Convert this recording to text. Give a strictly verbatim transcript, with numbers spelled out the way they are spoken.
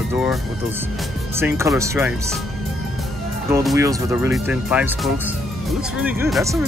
Door with those same color stripes. Gold wheels with a really thin five spokes. It looks really good. That's a really